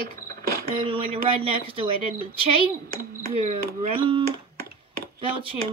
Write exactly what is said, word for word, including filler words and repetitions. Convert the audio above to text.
And when you're right next to it, and the chain, run bell chain.